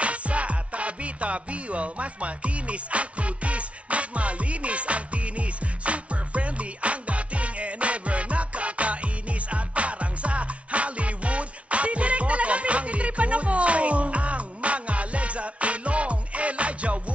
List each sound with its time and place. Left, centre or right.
0.0 s music: right